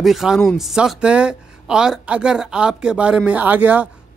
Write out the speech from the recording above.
अभी कानून सख्त है और अगर आपके बारे में आ गया।